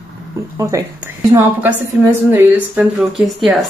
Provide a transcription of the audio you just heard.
Ok. Deci m-am apucat să filmez un Reels pentru chestia.